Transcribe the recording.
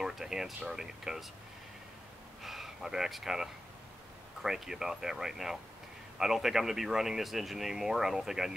To hand starting it because my back's kind of cranky about that right now. I don't think I'm going to be running this engine anymore. I don't think I